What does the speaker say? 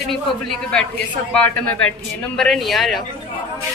इतनी पब्लिक बैठी है, सब बाट में बैठी है, नंबर नहीं आ रहा।